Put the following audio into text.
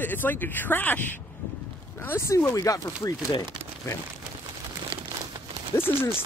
It's like the trash. Now let's see what we got for free today. Man. This isn't.